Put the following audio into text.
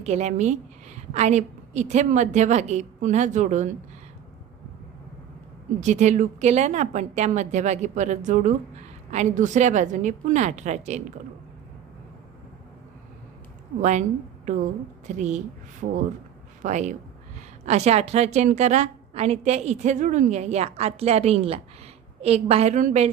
केल्या मी आणि इथे मध्यभागी पुन्हा जोडून, जिथे लूप केलं ना आपण, त्या मध्यभागी परत जोडू आणि दुसऱ्या बाजूने पुन्हा 18 चेन करू. 1, 2, 3, 4, 5 अशा 18 चेन करा आणि त्या इथे जोडून घ्या या आतल्या रिंगला. एक बाहेरून बेल्ट.